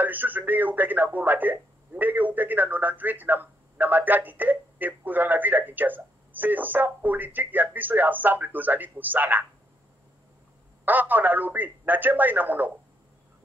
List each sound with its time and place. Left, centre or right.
0.0 s speech: right
10.9 s speech: right